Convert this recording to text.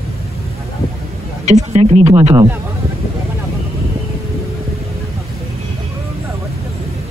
Disconnect me guapo.